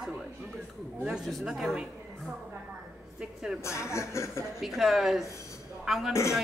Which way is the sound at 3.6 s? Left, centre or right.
Left.